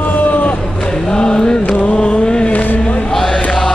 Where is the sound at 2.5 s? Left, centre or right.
Left.